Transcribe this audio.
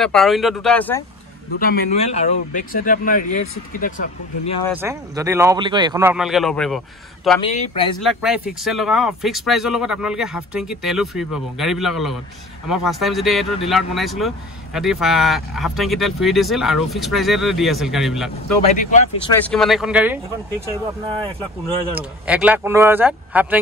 Power wind' দুটা আছে, দুটা মেনুৱেল। আৰু বেক চাইডে আপোনাৰ ৰিয়েৰ চিটকেইটা চাওক, খুব ধুনীয়া হৈ আছে। যদি লওঁ বুলি কয়, এইখনো আপোনালোকে ল'ব পাৰিব। তো আমি প্ৰাইচবিলাক প্ৰায় ফিক্সে লগাওঁ। ফিক্স প্ৰাইচৰ লগত আপোনালোকে হাফ টেংকি তেলো ফ্ৰী পাব গাড়ীবিলাকৰ লগত। আমাৰ ফাৰ্ষ্ট টাইম যেতিয়া এইটো ডিলাৰত বনাইছিলোঁ, সিহঁতি হাফ টেংকি তেল ফ্ৰী দিছিল আৰু ফিক্স প্ৰাইচতে দি আছিল গাড়ীবিলাক। তো ভাইটি, কোৱা, ফিক্স প্ৰাইচ কিমান এইখন গাড়ী? এইখন ফিক্স আহিব আপোনাৰ 1,15,000 টকা। 1,15,000, হাফ।